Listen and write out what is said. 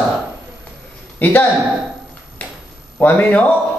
إذن ومنه.